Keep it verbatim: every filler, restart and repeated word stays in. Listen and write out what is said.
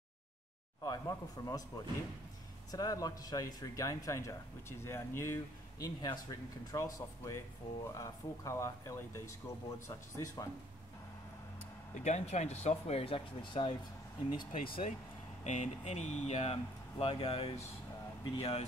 Hi, Michael from Ausport here. Today I'd like to show you through Game Changer, which is our new in-house written control software for uh, full colour L E D scoreboards such as this one. The Game Changer software is actually saved in this P C, and any um, logos, uh, videos